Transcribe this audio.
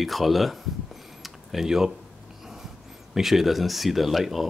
Collar, and you make sure it doesn't see the light or